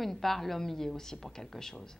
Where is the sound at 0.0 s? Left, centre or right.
Centre.